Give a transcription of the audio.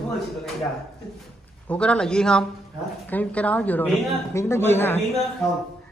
Ủa cái đó là duyên không? Hả? Cái đó vừa rồi miếng đó duyên hả? Không.